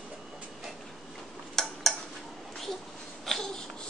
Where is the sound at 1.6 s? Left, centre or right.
Centre.